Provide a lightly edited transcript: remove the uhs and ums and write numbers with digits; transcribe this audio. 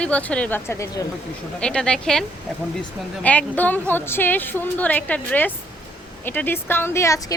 2 বছরের বাচ্চাদের জন্য। এটা দেখেন, এখন ডিসকাউন্ট একদম হচ্ছে সুন্দর একটা ড্রেস। এটা ডিসকাউন্ট দিয়ে আজকে।